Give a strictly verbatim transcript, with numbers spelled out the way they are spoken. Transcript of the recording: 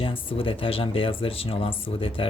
Sıvı deterjan, beyazlar için olan sıvı deterjan.